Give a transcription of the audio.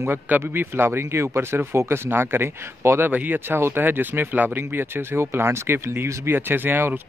कभी भी फ्लावरिंग के ऊपर सिर्फ फोकस ना करें। पौधा वही अच्छा होता है जिसमें फ्लावरिंग भी अच्छे से हो, प्लांट्स के लीव्स भी अच्छे से हैं और।